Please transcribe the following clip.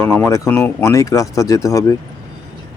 কারণ আমার এখনও অনেক রাস্তা যেতে হবে।